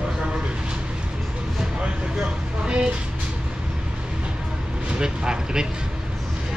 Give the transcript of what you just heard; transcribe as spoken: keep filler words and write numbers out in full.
Ulit, bakit ulit?